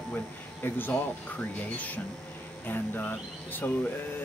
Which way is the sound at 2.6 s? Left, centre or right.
Left.